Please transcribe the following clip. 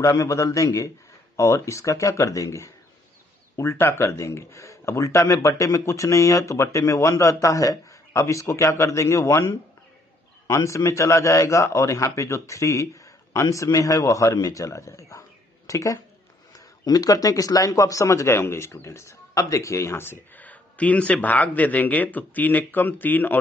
में बदल देंगे और इसका क्या कर देंगे, उल्टा कर देंगे। अब उल्टा में बटे में कुछ नहीं है तो बटे में 1 रहता है। अब इसको क्या कर देंगे, 1 अंश में चला जाएगा और यहाँ पे जो 3 अंश में है वह हर में चला जाएगा। ठीक है, उम्मीद करते हैं कि इस लाइन को आप समझ गए होंगे स्टूडेंट्स। अब देखिए यहाँ से 3 से भाग दे देंगे तो 3 एकम 3 और